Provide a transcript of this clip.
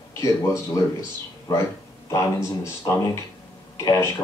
Kid was delirious, right? Diamonds in the stomach, cash.